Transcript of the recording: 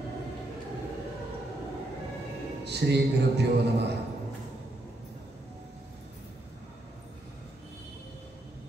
ಶ್ರೀ ಗುರುಭ್ಯೋ ನಮಃ.